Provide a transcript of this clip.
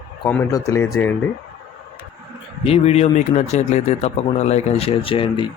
కామెంట్లో తెలియజేయండి. ఈ వీడియో మీకు నచ్చినట్లయితే తప్పకుండా like and share చేయండి.